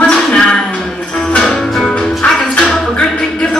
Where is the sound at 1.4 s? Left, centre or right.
Centre.